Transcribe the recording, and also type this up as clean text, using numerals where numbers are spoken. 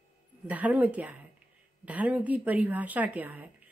धर्म क्या है, धर्म की परिभाषा क्या है।